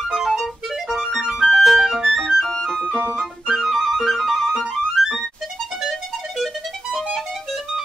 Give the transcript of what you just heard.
(no speech)